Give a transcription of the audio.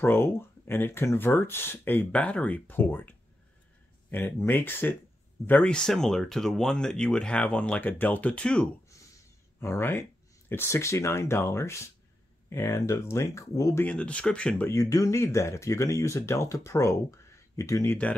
Pro, and it converts a battery port, and it makes it very similar to the one that you would have on like a Delta 2. All right, it's $69, and the link will be in the description, but you do need that. If you're going to use a Delta Pro, you do need that.